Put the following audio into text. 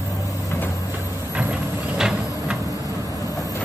(no speech)